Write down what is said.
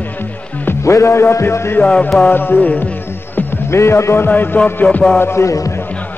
Whether you're 50 or 40, me a go nice up your party.